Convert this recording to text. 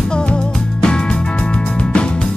Oh.